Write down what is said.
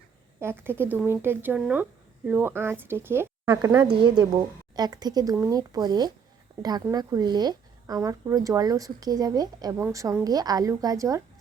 1 থেকে 2 মিনিটের জন্য লো আঁচ রেখে ঢাকনা দিয়ে দেব। 1 থেকে 2 মিনিট পরে ঢাকনা খুললে আমার পুরো জলও শুকিয়ে যাবে এবং সঙ্গে আলু গাজর।